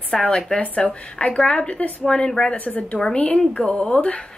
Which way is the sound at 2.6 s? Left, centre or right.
Left.